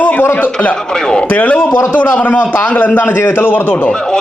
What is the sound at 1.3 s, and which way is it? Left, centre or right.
A man's voice, left.